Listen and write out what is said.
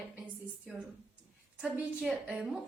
Etmenizi istiyorum. Tabii ki.